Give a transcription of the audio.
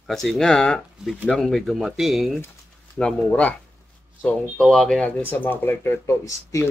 Kasi nga, biglang may dumating na mura. So, kung tawagin natin sa mga collector to, steel.